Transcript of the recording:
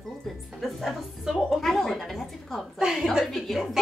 So sitzen. Das ist einfach so unbequem. Hallo und damit herzlich willkommen zu einem neuen Video.